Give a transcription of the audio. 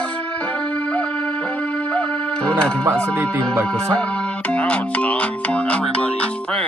Tối nay thì các bạn sẽ đi tìm 7 cuốn sách. Now it's time for everybody's.